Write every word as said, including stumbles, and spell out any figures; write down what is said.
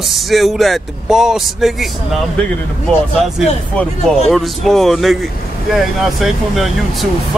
Shit, who that? The boss, nigga? Nah, I'm bigger than the boss. I was here before the boss. Or the small, nigga. Yeah, you know what I'm saying? Put me on YouTube.